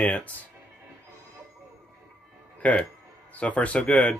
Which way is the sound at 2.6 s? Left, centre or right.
Centre.